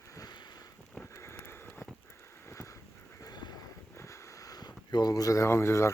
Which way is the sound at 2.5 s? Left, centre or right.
Left.